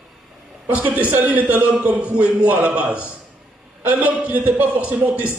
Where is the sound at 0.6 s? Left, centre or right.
Right.